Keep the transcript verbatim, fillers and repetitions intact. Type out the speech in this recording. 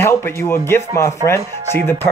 Help it, you a gift, my friend. See the